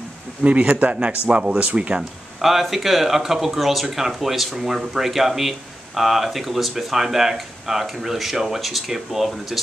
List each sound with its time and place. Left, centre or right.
0.4 s speech: right
2.4 s speech: centre